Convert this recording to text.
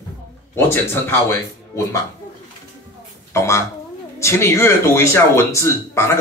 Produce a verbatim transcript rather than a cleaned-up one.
我简称它为文盲，懂吗？请你阅读一下文字，把那个。